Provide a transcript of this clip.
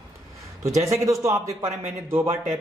तो जैसे कि दोस्तों आप देख पा रहे हैं मैंने दो बार टैप